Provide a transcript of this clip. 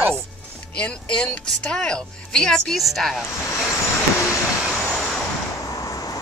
In style, VIP style.